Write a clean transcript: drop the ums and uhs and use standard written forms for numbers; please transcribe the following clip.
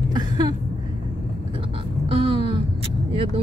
Я думаю.